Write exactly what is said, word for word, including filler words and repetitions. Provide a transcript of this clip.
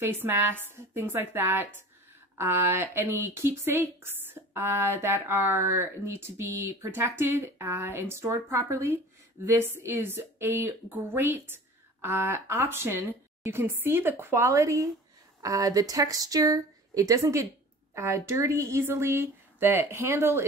Face masks, things like that. Uh, any keepsakes uh, that are need to be protected uh, and stored properly. This is a great uh, option. You can see the quality, uh, the texture. It doesn't get uh, dirty easily. The handle